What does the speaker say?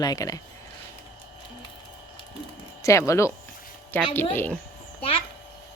ไรก็ได้ แซ่บบ่ลูก จับกินเอง จับ.